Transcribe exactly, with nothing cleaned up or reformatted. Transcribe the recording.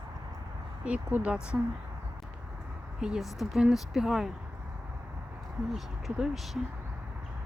І куди це ми? Я за тобою не вспігаю. Ій, чудовище.